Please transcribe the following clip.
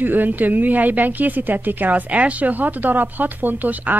Öntő műhelyben készítették el az első 6 darab 6 fontos.